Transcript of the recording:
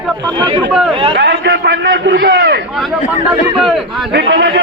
50 रुपये. गावचे 50 रुपये. 50 रुपये. मी कोणाचे?